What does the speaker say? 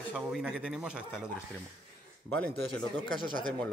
Esa bobina que tenemos hasta el otro extremo. ¿Vale? Entonces en los dos casos hacemos lo